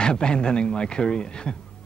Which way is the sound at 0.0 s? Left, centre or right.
Left.